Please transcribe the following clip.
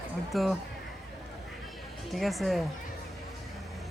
ওই তো ঠিক আছে।